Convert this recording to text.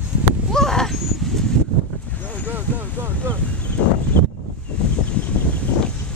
Go, go, go, go, go.